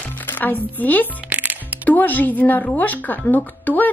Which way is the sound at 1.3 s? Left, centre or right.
Right.